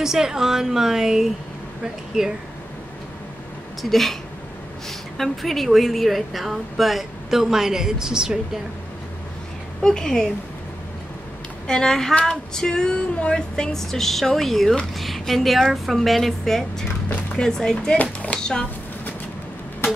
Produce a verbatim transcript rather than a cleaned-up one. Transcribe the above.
Use it on my right here today. I'm pretty oily right now, but don't mind it, it's just right there. Okay, and I have two more things to show you, and they are from Benefit because I did shop.